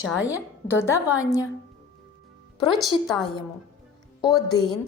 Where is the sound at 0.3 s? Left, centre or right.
Centre.